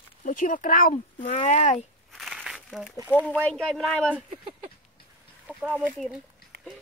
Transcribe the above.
មកឈាមមកក្រោមម៉ែអើយទៅគុំវែងចុយម្ដាយមើលមកក្រោមមួយទៀត។